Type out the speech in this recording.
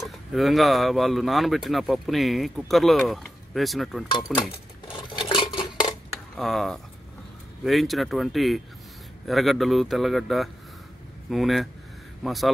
ఈ విధంగా వాళ్ళు నానబెట్టిన పప్పుని కుక్కర్లో వేసినటువంటి పప్పుని వేయించినటువంటి ఎర్రగడ్డలు, తెల్లగడ్డ, నూనె, మసాలా.